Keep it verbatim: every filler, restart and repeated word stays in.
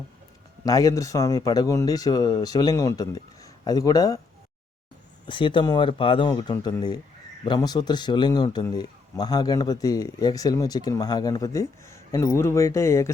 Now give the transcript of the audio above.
నాగేంద్ర స్వామి పడగుండి శివ శివలింగం ఉంటుంది. అది కూడా సీతమ్మ వారి పాదం ఒకటి ఉంటుంది. బ్రహ్మసూత్ర శివలింగం ఉంటుంది. మహాగణపతి ఏకశిల మీద చెక్కిన మహాగణపతి అండ్ ఊరు బయట ఏక.